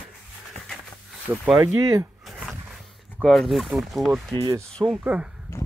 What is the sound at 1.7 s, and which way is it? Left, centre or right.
Speech, right.